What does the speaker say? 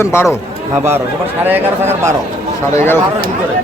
12। হ্যাঁ, 12। তোমার 11.5 টাকার 12। 11.5। 12-র ভিতরে।